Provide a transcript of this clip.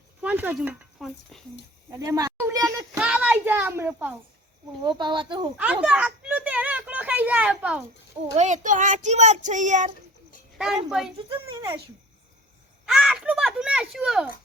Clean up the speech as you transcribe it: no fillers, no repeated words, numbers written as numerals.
Phone તો હજુ phone. અરે ઉલિયાને ખાવાઈ જાય હમણાં પાવ. ઓહો, પાવા તો. આ તો આટલું તેરે એકલો ખાઈ જાય પાવ. ઓહો, એ તો સાચી વાત છે યાર. તાન ભાઈ. મરચું તો નહીં નાખ્યું. આ આટલું બધું નાખ્યું.